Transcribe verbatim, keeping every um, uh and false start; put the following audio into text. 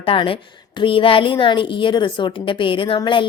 ആണ്. Tree Valley എന്നാണ് ഈ ഒരു റിസോർട്ടിന്റെ പേര്. നമ്മളെല്ലാ.